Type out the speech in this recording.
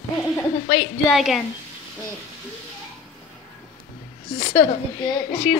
Wait, do that again. So, Is it good? She's